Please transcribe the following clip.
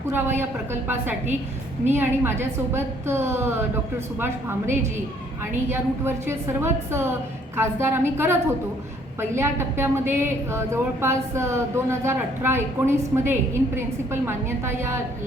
पुरावा या प्रकल्पासाठी मी आणि माझ्यासोबत डॉक्टर सुभाष भामरेजी आणि या रूटवरचे सर्वच खासदार आम्ही करत होतो. पहिल्या टप्प्यामध्ये जवळपास 2018-19मध्ये इन प्रिन्सिपल मान्यता या.